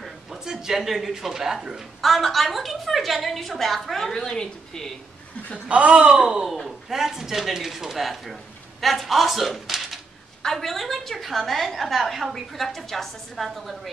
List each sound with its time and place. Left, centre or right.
0.0 s a woman's voice: centre
5.7 s speech: right
6.5 s a woman's voice: centre